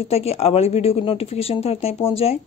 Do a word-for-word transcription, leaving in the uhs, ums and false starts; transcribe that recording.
ताकि आवाली वीडियो की नोटिफिकेशन थारे ताईं पहुंच जाए।